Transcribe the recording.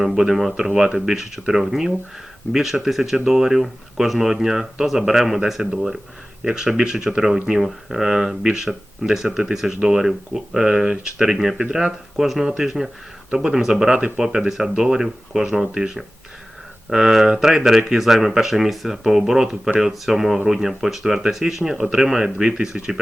Ми будемо торгувати більше 4 днів, більше 1000 доларів кожного дня, то заберемо 10 доларів. Якщо більше 4 днів, більше 10 тисяч доларів 4 дні підряд кожного тижня, то будемо забирати по 50 доларів кожного тижня. Трейдер, який займе перше місце по обороту в період з 7 грудня по 4 січня, отримає 2000.